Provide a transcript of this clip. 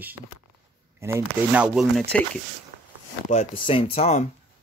And they not willing to take it. But at the same time,